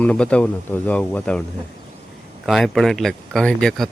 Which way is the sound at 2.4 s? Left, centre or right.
Centre.